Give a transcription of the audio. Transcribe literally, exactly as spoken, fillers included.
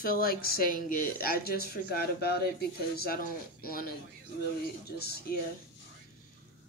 Feel like saying it. I just forgot about it because I don't want to really just, yeah.